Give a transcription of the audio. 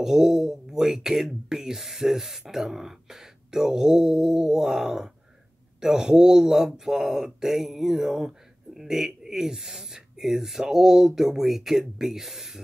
Whole wicked beast system, the whole of the, you know, is all the wicked beasts.